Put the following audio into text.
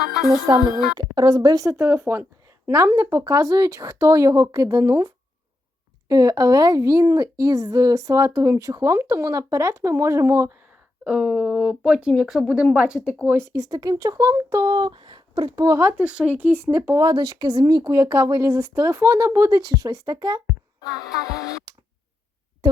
Не саме велике. Розбився телефон. Нам не показують, хто його киданув, але він із салатовим чохлом, тому наперед ми можемо потім, якщо будемо бачити когось із таким чохлом, то предполагати, що якісь неполадочки з Міку, яка вилізе з телефона, буде, чи щось таке.